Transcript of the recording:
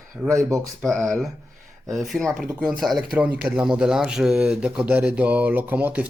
Railbox.pl. Firma produkująca elektronikę dla modelarzy, dekodery do lokomotyw.